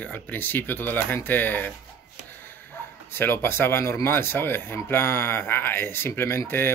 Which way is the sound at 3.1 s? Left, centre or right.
Left.